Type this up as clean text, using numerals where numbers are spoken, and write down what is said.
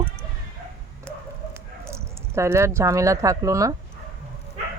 তাহলে আর ঝামেলা থাকলো না।